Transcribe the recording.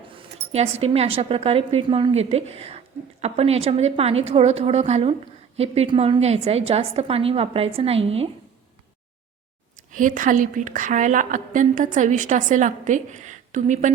यासाठी मी अशा प्रकारे पीठ मळून घेते. आपण याच्यामध्ये पाणी थोडं थोडं घालून हे पीठ मळून घ्यायचं आहे, जास्त पाणी वापरायचं नाही आहे. हे थालीपीठ खायला अत्यंत चविष्ट असे लागते. तुम्ही पण.